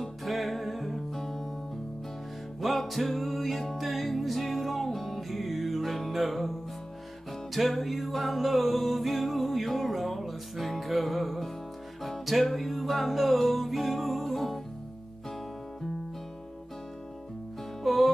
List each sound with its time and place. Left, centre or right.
0.0 s music: centre
2.6 s music: centre
7.5 s music: centre
17.8 s music: centre